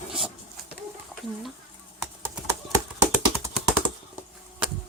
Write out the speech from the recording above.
있나?